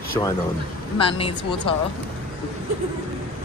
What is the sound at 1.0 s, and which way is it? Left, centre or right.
Speech, centre.